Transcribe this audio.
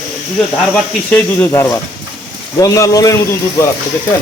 দুধের ধারবাট কি সেই দুধের ধারবাট, গঙ্গা ললের মতন দুধ বাড়াচ্ছে, দেখছেন?